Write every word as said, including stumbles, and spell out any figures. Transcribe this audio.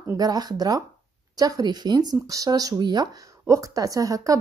قرعه خضراء تخريفين مقشره شوية وقطعتها هكا.